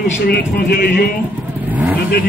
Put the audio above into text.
Au championnat de France des régions, en date du